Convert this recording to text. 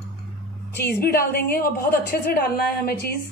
चीज़ भी डाल देंगे और बहुत अच्छे से डालना है हमें चीज़।